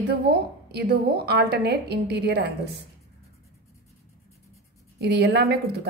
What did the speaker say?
இதுவும் இதுவும் alternate interior angles. இது எல்லாமே கொடுத்துருக்காங்க.